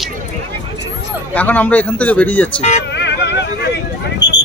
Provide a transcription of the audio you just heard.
এখন আমরা এখান থেকে বেরিয়ে যাচ্ছি।